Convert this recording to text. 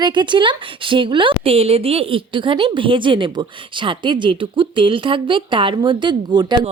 রেখেছিলাম সেগুলো তেলে দিয়ে একটুখানি ভেজে নেব। সাথে যেটুকু তেল থাকবে তার মধ্যে গোটা।